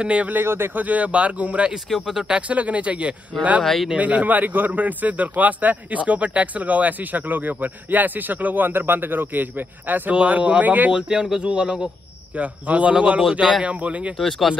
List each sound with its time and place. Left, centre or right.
0.0 s speech: right
0.3 s speech: right
0.8 s speech: right
2.0 s speech: centre
2.3 s speech: right
3.6 s speech: centre
3.9 s a man's voice: right
10.1 s speech: right
10.9 s speech: centre
14.1 s speech: centre